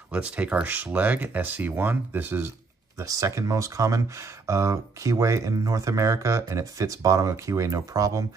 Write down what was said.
Let's take our Schlage SC1. This is the second most common keyway in North America, and it fits bottom of keyway no problem.